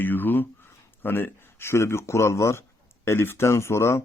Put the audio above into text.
Yuhu. Hani şöyle bir kural var. Elif'ten sonra.